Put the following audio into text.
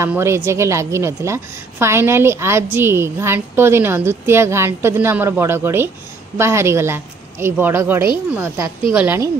କାମରେ ଏଯାକେ ଲାଗିନଥିଲା। ଫାଇନାଲି ଆଜି ଘାଣ୍ଟ ଦିନ, ଦ୍ୱିତୀୟ ଘାଣ୍ଟ ଦିନ ଆମର ବଡ଼ କଡ଼େଇ ବାହାରିଗଲା। ଏଇ ବଡ଼ କଡ଼େଇ ତାତିଗଲାଣି।